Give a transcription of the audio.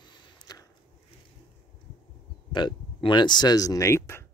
But when it says nape,